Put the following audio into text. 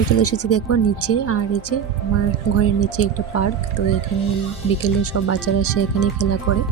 চলে এসেছি দেখো নিচে, আর এই যে আমার ঘরের নিচে একটা পার্ক, তো এখানে বিকেলে সব বাচ্চারা এসে এখানে খেলা করে।